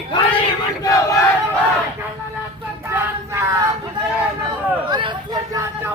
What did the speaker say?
खाली मुंडकं वर पाय. अरे.